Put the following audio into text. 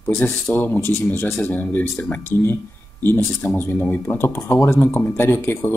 Pues eso es todo, muchísimas gracias, mi nombre es Mr. Makini y nos estamos viendo muy pronto. Por favor, hazme un comentario qué juego